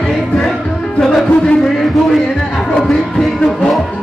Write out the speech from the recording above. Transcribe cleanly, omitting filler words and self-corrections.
Anything. Fela Kuti bringing booty in the Afrobeat kingdom.